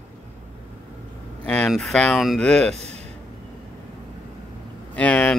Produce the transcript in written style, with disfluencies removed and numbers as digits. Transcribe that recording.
And found this. And